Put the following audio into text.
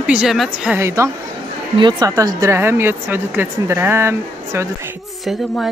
بيجامات بحال هيدا 119 درهم، 139 درهم، 9. السلام.